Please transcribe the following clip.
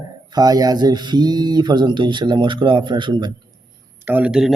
ফা ইয়াজের ফি পর্যন্ত ইনশাল্লাহ মশক করলাম, আপনারা শুনবেন। তাহলে দেরি।